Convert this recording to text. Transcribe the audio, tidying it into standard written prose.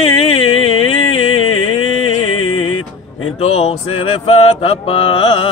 אל תוך שרפת הפרה.